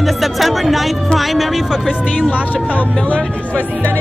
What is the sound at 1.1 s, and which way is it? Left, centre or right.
Speech, centre.